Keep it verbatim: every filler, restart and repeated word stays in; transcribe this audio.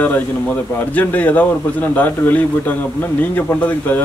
ஆகிக்கணும். போது இப்போ அர்ஜென்ட்டு ஏதாவது ஒரு பிரச்சனை டாக்டர் வெளியே போயிட்டாங்க அப்படின்னா நீங்கள் பண்ணுறதுக்கு தயார்.